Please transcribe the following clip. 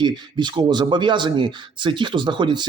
Військовозобов'язані, це ті, хто знаходяться.